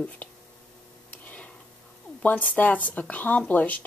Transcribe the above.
Once that's accomplished,